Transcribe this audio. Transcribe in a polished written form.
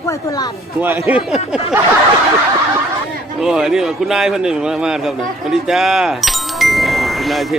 กล้วยตุลาน ห่วย โอ้อันนี้คุณนายเพิ่นนี่มาครับนะสวัสดีจ้า คุณนายเพ